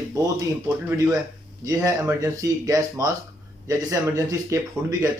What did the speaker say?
बहुत ही important video है। ये है emergency gas mask या जिसे emergency escape hood भी कहते हैं।